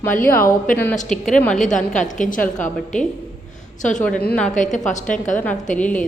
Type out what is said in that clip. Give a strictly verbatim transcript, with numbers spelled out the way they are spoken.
మళ్ళీ ఆ ఓపెన్ ఉన్న స్టిక్కరే మళ్ళీ దానికి అతికించాలి కాబట్టి. సో చూడండి, నాకైతే ఫస్ట్ టైం కదా, నాకు తెలియలేదు.